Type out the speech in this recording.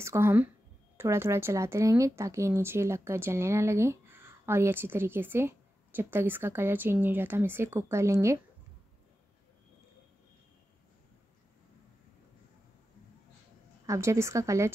इसको हम थोड़ा थोड़ा चलाते रहेंगे ताकि ये नीचे लगकर जलने ना लगे और ये अच्छी तरीके से जब तक इसका कलर चेंज नहीं हो जाता हम इसे कुक कर लेंगे। अब जब इसका कलर